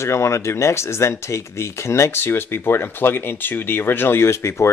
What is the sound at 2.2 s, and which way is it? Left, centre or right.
Speech, left.